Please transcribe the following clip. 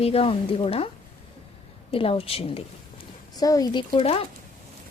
ఉంది కూడా, ఇలా వచ్చింది. సో ఇది కూడా.